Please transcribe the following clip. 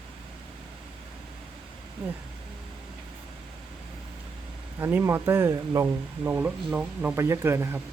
เนี่ย อันนี้มอเตอร์ลงไปเยอะเกินนะครับ